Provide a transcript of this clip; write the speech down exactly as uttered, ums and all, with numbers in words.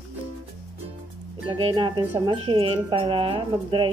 Ilagay natin sa machine para mag-dry.